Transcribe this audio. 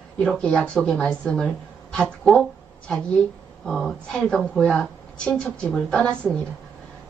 이렇게 약속의 말씀을 받고 자기 살던 고향 친척집을 떠났습니다.